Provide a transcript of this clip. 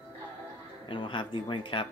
And we'll have the wing cap.